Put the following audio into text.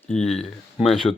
І менше.